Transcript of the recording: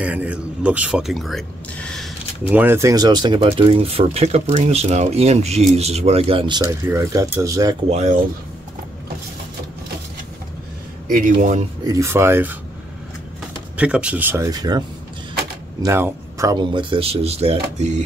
And it looks fucking great. One of the things I was thinking about doing for pickup rings, now EMGs is what I got inside here. I've got the Zakk Wylde 81, 85 pickups inside here. Now, problem with this is that the